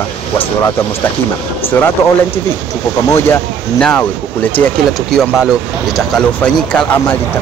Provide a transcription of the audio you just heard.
Wa Sirata Mustakima. Sirata Online TV tupo pamoja nawe kukuletea kila tukio ambalo litakalofanyika ama.